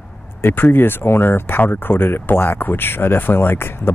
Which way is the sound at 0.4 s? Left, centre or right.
Left.